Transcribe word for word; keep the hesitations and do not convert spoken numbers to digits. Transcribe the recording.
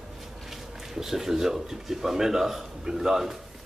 נוסיף לזה עוד טיפ טיפה מלח בגלל.